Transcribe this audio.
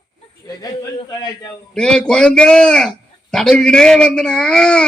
டேய் குழந்தை, தடவினே வந்தனா.